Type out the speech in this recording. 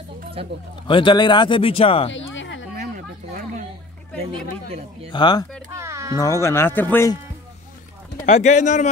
Oye, ¿te alegraste, bicha? ¿Cómo se llama la barba? Le derrite la piel. ¿Ah? No, ganaste, pues. Ok, Norma.